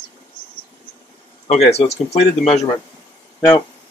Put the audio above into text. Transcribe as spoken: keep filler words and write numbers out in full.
Okay, so it's completed the measurement. Now,